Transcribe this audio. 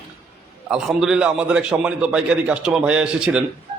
আলহামদুলিল্লাহ, আমাদের এক সম্মানিত পাইকারি কাস্টমার ভাইয়া এসেছিলেন।